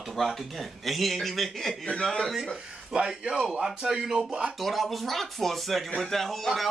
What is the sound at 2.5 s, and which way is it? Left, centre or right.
Speech, centre.